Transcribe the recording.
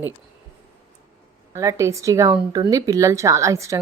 చాలా టేస్టీగా ఉంటుంది, పిల్లలు చాలా ఇష్టంగా.